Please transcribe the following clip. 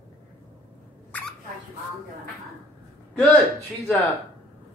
How's your mom doing, hon? Good. She's